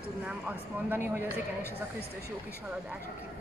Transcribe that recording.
Tudnám azt mondani, hogy az igenis ez a köztös jó kis haladás, aki.